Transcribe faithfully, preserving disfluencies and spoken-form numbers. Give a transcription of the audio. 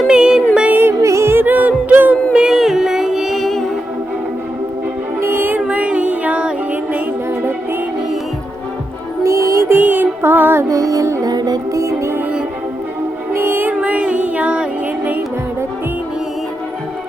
மேன்மை வேறொன்றும் இல்லையே. நேர்வழியாய் என்னை நடத்தினீர், நீதியின் பாதையில் நடத்தினீர். நேர்வழியாய் என்னை நடத்தினீர்.